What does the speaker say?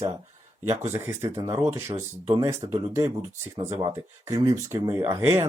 Якось захистити народ, щось донести до людей, будуть всіх називати кремлівськими агентами.